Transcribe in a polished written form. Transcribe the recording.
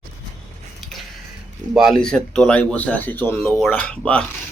বালিশের তলায় বসে আছে চন্দ্রবড়া, বাহ।